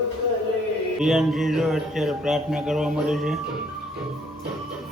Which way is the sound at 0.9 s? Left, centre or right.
Centre.